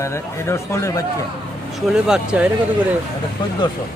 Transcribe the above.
এটা শোলের বাচ্চা। শোলে বাচ্চা, এটা কত করে? এটা 1400।